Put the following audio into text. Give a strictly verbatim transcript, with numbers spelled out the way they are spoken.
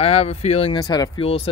I have a feeling this had a fuel